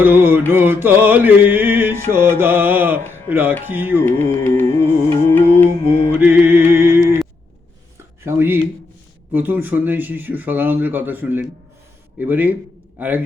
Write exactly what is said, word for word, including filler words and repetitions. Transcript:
চরণ তলে সদা রাখিও মোরে। স্বামীজি প্রথম সন্ন্যাসী শিষ্য সদানন্দের কথা শুনলেন। এবারে আর।